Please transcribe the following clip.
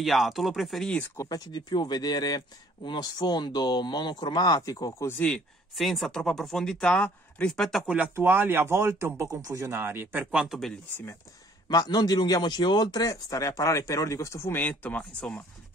Lo preferisco, mi piace di più vedere uno sfondo monocromatico così, senza troppa profondità, rispetto a quelle attuali a volte un po' confusionarie, per quanto bellissime. Ma non dilunghiamoci oltre, starei a parlare per ore di questo fumetto, ma insomma.